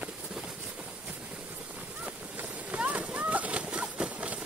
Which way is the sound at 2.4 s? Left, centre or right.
Right.